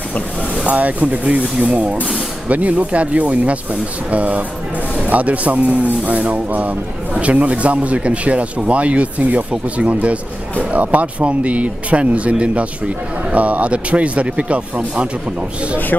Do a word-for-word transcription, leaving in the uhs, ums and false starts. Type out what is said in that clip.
Entrepreneur. I couldn't agree with you more. When you look at your investments, uh, are there some you know, um, general examples you can share as to why you think you're focusing on this? Apart from the trends in the industry, uh, are the traits that you pick up from entrepreneurs? Sure.